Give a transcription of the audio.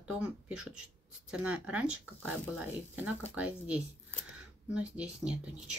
Потом пишут, что цена раньше какая была и цена какая здесь. Но здесь нету ничего.